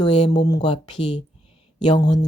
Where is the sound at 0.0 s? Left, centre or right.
Centre.